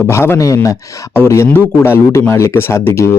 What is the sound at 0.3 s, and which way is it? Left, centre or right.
Speech, left.